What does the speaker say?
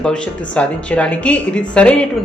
భవిష్యత్తు సాధించడానికి ఇది సరైనటువంటి.